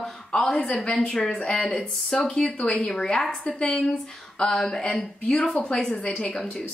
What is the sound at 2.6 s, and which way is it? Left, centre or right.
A woman's voice, left.